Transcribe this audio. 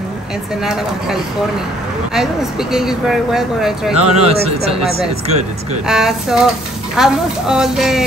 Ensenada, Baja California. I don't speak English very well, but I try to do my best. It's good. It's good. So almost all the